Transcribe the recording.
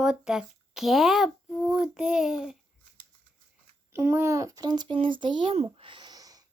Таке буде. Ну, ми, в принципі, не здаємо.